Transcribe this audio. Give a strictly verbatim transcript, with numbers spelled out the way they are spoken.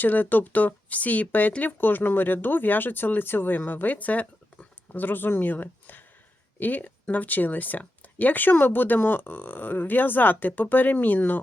Тобто всі петлі в кожному ряду в'яжуться лицьовими. Ви це зрозуміли і навчилися. Якщо ми будемо в'язати поперемінно.